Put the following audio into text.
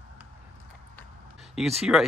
You can see right